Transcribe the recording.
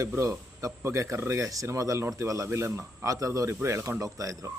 ಇಬ್ಬರು ದಪ್ಪಗೆ ಕರ್ರಿಗೆ ಸಿನಿಮಾದಲ್ಲಿ ನೋಡ್ತೀವಲ್ಲ ವಿಲನ್, ಆ ಥರದವರಿಬ್ಬರು ಎಳ್ಕೊಂಡು ಹೋಗ್ತಾ ಇದ್ರು.